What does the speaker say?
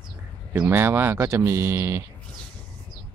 ถึงแม้ว่าก็จะมี